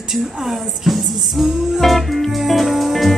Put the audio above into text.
To ask, he's a smooth operator.